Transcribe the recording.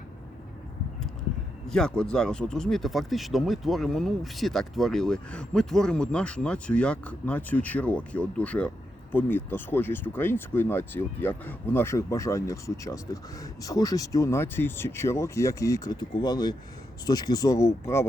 Як от зараз, от розумієте, фактично ми творимо, ну всі так творили, ми творимо нашу націю як націю Черокі. От дуже помітна схожість української нації, от як в наших бажаннях сучасних, схожістю нації Черокі, як її критикували з точки зору права.